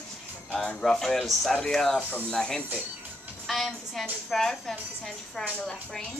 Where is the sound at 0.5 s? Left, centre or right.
Centre.